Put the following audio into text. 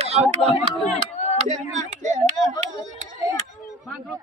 ចេះណាស់ ចេះណាស់។